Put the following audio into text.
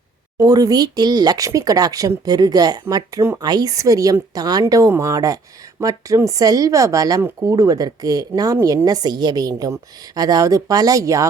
ஒரு வீட்டில் லக்ஷ்மி கடாட்சம் பெருக மற்றும் ஐஸ்வர்யம் தாண்டவமாட மற்றும் செல்வ வளம் கூடுவதற்கு நாம் என்ன செய்ய வேண்டும்? அதாவது பல.